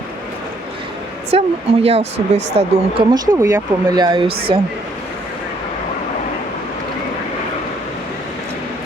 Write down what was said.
Це моя особиста думка. Можливо, я помиляюся.